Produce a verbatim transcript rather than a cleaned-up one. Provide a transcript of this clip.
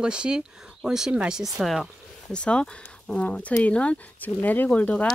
것이 훨씬 맛있어요. 그래서 어, 저희는 지금 메리골드가